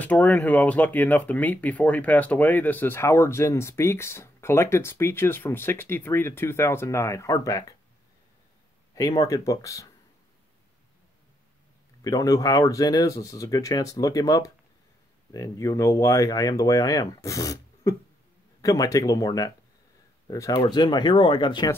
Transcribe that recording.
Historian who I was lucky enough to meet before he passed away. This is Howard Zinn Speaks, Collected Speeches from 63 to 2009, hardback. Haymarket Books. If you don't know who Howard Zinn is, this is a good chance to look him up, and you'll know why I am the way I am. Might take a little more than that. There's Howard Zinn, my hero. I got a chance.